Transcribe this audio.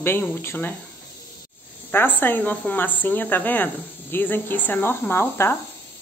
Bem útil, né? Tá saindo uma fumacinha, tá vendo? Dizem que isso é normal, tá?